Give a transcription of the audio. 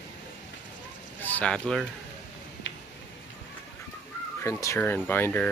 Sadler, printer and binder.